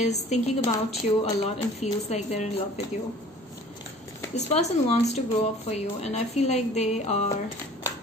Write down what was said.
Is thinking about you a lot and feels like they're in love with you. This person wants to grow up for you, and I feel like they are.